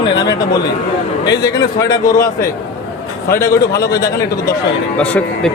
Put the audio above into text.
আমি একটা বলি, এই যে এখানে 6টা গরু আছে, 6টা গরু ভালো করে দেখেন একটু দর্শক। দর্শক।